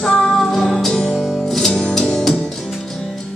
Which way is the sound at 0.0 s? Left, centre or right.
Centre.